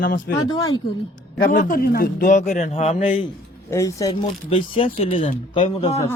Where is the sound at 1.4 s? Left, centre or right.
Left.